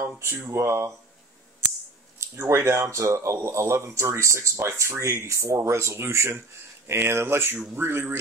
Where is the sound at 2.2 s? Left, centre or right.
Right.